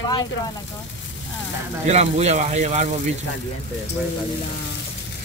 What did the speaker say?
Gran bulla vas a llevar vos, bicho. Caliente, después caliente.